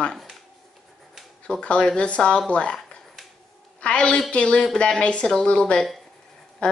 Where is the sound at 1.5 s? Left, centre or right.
Centre.